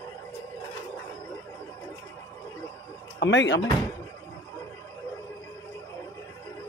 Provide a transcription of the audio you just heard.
Amén, amén.